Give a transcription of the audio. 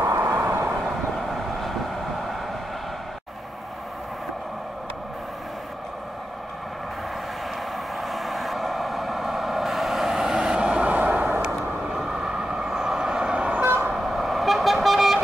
(no speech)